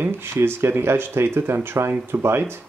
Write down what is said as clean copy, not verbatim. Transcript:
She is getting agitated and trying to bite.